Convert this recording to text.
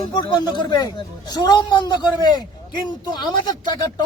Import বন্ধ করবে, showroom বন্ধ করবে, কিন্তু আমাদের টাকা।